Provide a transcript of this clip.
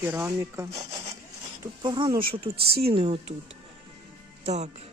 Кераміка. Тут погано, що тут ціни отут. Так.